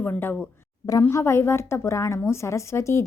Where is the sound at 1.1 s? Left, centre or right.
Left.